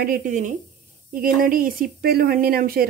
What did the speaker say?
ಮಾಡಿ ಇಟ್ಟಿದ್ದೀನಿ. ಈಗ ನೋಡಿ, ಈ ಸಿಪ್ಪೆಲ್ಲೂ ಹಣ್ಣಿನ ಅಂಶ.